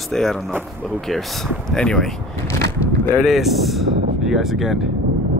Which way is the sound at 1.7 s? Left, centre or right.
Centre.